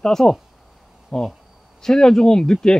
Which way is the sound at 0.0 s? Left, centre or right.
Centre.